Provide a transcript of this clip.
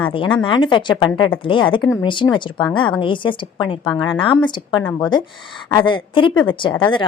ஏன்னா மேனுஃபேக்சர் பண்ணுற இடத்துலேயே அதுக்குன்னு மிஷின் வச்சுருப்பாங்க, அவங்க ஈஸியாக ஸ்டிக் பண்ணியிருப்பாங்க. ஆனால் நாம் ஸ்டிக் பண்ணும்போது அதை திருப்பி வச்சு, அதாவது